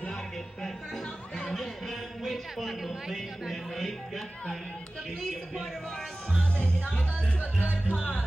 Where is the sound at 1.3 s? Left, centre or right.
Centre.